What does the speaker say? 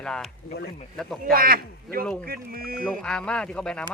ลายกขึ้นมือแล้วตกใจแล้วลง ขึ้นมือ ลงอาม่าที่เขาแบนอาม่า